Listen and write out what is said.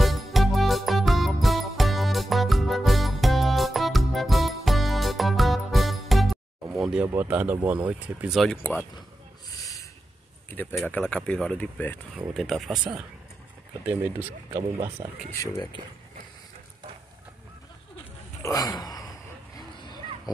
Bom dia, boa tarde, boa noite. Episódio 4. Queria pegar aquela capivara de perto. Eu vou tentar passar. Eu tenho medo dos cabos embaçar aqui. Deixa eu ver aqui.